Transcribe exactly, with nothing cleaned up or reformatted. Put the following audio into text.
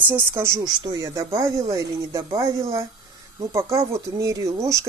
Скажу, что я добавила или не добавила. Ну, пока вот меряю ложкой.